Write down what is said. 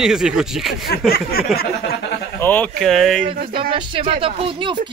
Nie jest jego dzik. Okej. Dobra ściema to półdniówki.